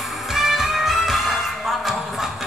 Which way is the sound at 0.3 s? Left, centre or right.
Centre.